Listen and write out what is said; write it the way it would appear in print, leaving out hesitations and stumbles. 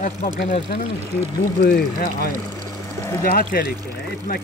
Et makinesinin şey, bu büyük. He, aynen. Bu daha tehlikeli. Et.